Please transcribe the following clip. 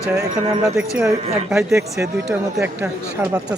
আচ্ছা, এখানে আমরা দেখছি এক ভাই দেখছে দুইটার মধ্যে একটা ষাঁড় বাচ্চা।